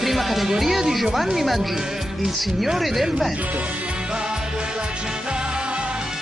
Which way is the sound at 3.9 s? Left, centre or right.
Right.